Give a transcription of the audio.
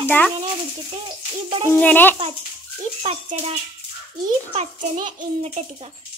ഇങ്ങനെ പിടിച്ചിട്ട് ഇവിടെ ഇങ്ങനെ ഈ പച്ചനെ ഇങ്ങോട്ട് എത്തിക്കുക.